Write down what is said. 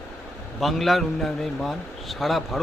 বাংলার উন্নয়নের মান সারা ভারত।